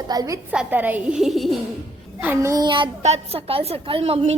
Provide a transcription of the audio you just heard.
सकाळ विथ साताराई. आणि आताच सकाळ सकाळ मम्मी.